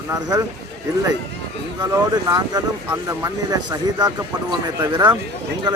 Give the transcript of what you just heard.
சொன்னார்கள், இல்லை, உங்களோடு நாங்களும் அந்த மண்ணிலே ஷஹீதாக்கப்படுவோமே தவிர உங்களை